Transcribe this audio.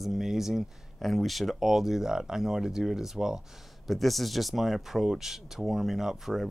Amazing, and we should all do that. I know how to do it as well. But this is just my approach to warming up for